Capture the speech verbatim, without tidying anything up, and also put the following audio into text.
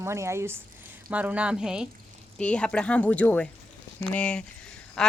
મણી આયુષ મારું નામ હે, તે આપણે હાંભું જોવે ને. આ.